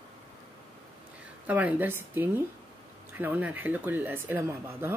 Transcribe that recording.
طبعا الدرس التاني إحنا قلنا هنحل كل الأسئلة مع بعضها.